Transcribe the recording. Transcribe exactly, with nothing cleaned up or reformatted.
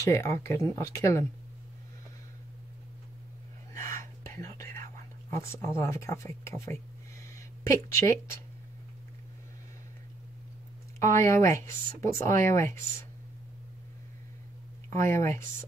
Shit, I couldn't. I'd kill him. No, better not do that one. I'll, I'll have a coffee. Coffee. Pitch it. I O S. What's I O S? I O S.